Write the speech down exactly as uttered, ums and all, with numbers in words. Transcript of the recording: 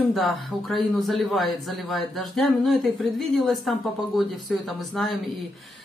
Да, Украину заливает, заливает дождями, но это и предвиделось там по погоде, все это мы знаем, и.